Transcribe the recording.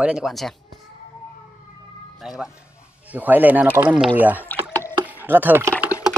Khuấy lên cho các bạn xem. Đây các bạn, khi khuấy lên nó có cái mùi rất thơm.